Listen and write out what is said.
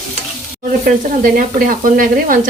ನೋಡ್ರಿ ಫ್ರೆಂಡ್ಸ್, ನಾನು ಧನಿಯಾ ಪುಡಿ ಹಾಕೊಂಡ್ಮ್ಯಾಗ ರೀ ಒಂದು.